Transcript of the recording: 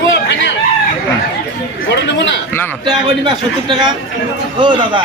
না না। টাকা করে নিবা, 70 টাকা। ও দাদা।